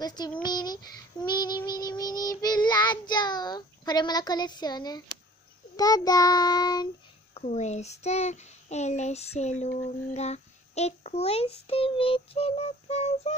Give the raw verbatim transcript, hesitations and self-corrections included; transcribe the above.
Questo mini, mini, mini, mini villaggio. Faremo la collezione. Ta-dan! Questa è l'Esselunga e questa invece è la casa.